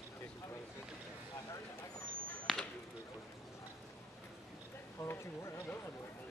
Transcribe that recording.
Oh, don't you worry. I know.